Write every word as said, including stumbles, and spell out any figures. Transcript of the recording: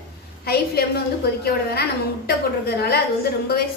High ஃப்ளேமில் வந்து கொதிக்க விட வேணாம். நம்ம முட்டை போட்டிருக்கிறதுனால அது வந்து ரொம்பவே